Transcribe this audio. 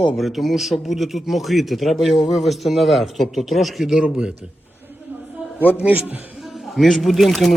Добре, тому що буде тут мокріти, треба його вивести наверх, тобто трошки доробити. От між будинками.